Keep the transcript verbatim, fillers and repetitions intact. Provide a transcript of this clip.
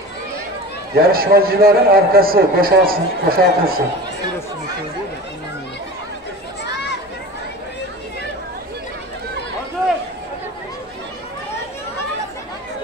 Yarışmacıların arkası boşalsın, boşaltılsın. Şurasını söylüyor da anlamıyorum. Hazır.